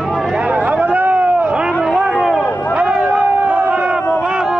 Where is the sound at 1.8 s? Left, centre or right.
Centre.